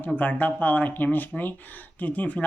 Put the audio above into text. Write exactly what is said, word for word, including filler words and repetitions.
ಗಡ್ಡಪ್ಪ ಅವರ ಕೆಮಿಸ್ಟ್ರಿ ತಿಥಿ ಫಿಲಮ್.